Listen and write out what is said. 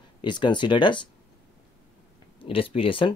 is considered as respiration.